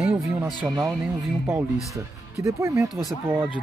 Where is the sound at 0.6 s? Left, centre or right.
Centre.